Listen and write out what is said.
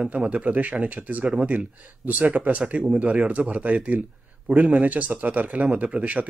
मध्यप्रदेश आणि छत्तीसगडमधील दुसऱ्या टप्प्यासाठी उमेदवारी अर्ज भरता येतील. पुढील महिन्याच्या 17 तारखेला मध्यप्रदेशातील.